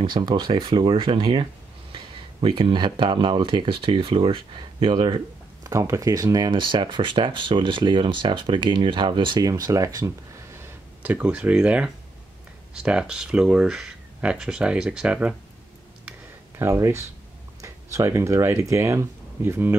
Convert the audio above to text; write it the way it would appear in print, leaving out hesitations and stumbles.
Simple, say floors in here. We can hit that and that will take us to the floors. The other complication then is set for steps, so we'll just leave it on steps, but again you'd have the same selection to go through there. Steps, floors, exercise, etc. Calories. Swiping to the right again, you've no